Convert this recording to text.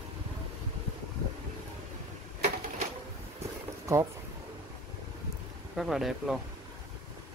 Cốt rất là đẹp luôn.